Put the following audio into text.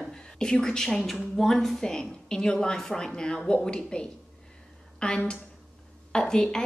If you could change one thing in your life right now, what would it be? And at the